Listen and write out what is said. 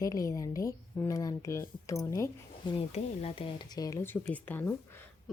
లేదండి, ఉన్న దాంట్లోనే నేనైతే ఎలా తయారు చేయాలో చూపిస్తాను.